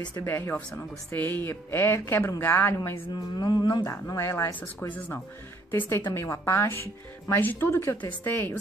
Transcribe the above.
Testei o BrOffice, eu não gostei. Quebra um galho, mas não dá, não é lá essas coisas não. Testei também o Apache, mas de tudo que eu testei, os